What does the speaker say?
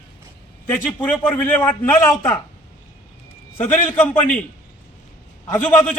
त्याची पुरेपूर विल्हेवाट न लावता सदरील कंपनी आजूबाजूच्या.